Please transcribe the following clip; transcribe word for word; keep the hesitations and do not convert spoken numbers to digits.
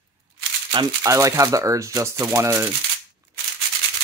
I'm, I like have the urge just to wanna